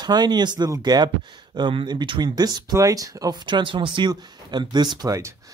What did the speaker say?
Tiniest little gap in between this plate of transformer steel and this plate.